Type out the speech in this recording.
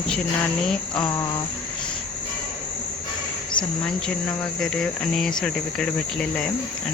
चिन्ह आणि सन्मानचिन्ह वगैरे आणि सर्टिफिकेट भेटलेलं आहे. आणि.